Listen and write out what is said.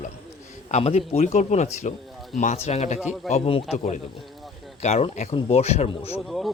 আমাদের পরিকল্পনা ছিল মাছরাঙাটাকে অবমুক্ত করে দেব, কারণ এখন বর্ষার মৌসুম।